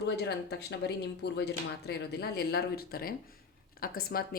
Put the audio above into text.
ಪೂರ್ವಜರು ಅಂದ ತಕ್ಷಣ ಬರೀ ನಿಮ್ಮ ಪೂರ್ವಜರು ಮಾತ್ರ ಇರೋದಿಲ್ಲ, ಅಲ್ಲಿ ಎಲ್ಲರೂ ಇರ್ತಾರೆ. ಅಕಸ್ಮಾತ್.